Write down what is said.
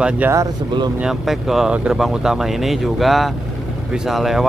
Banjar sebelum nyampe ke gerbang utama ini juga bisa lewat.